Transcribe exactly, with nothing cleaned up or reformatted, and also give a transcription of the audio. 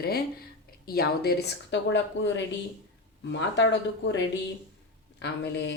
ಯಾವುದೇ risk ತೊಗೊಳಕ್ಕೂ ready, ಮಾತಾಡೋದಕ್ಕೂ ready, ಆಮೇಲೆ.